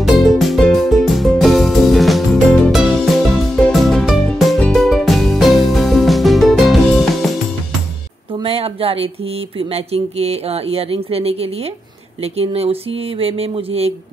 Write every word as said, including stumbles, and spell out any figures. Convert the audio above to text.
तो मैं अब जा रही थी मैचिंग के इयररिंग्स लेने के लिए, लेकिन उसी वे में मुझे एक।